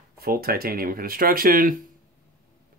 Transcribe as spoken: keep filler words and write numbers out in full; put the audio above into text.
Full titanium construction.